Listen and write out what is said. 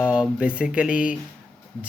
Basically.